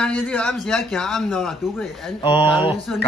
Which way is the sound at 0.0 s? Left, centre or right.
Centre.